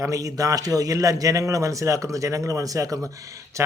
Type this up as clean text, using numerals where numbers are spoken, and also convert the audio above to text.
കാരണം ഈ ധാർഷ്ട്യം എല്ലാം ജനങ്ങൾ മനസ്സിലാക്കുന്നു.